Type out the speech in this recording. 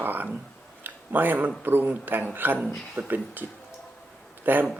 าร ไม่ให้มันปรุงแต่งขั้นไปเป็นจิต แต่